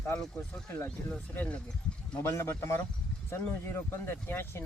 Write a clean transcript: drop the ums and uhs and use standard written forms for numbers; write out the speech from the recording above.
તાલુકો ચોટીલા, જિલ્લો Surendranagar. Mobile number તમારો? 96015 83.